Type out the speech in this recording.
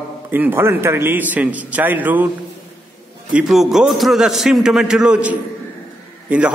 Involuntarily since childhood. If you go through the symptomatology in the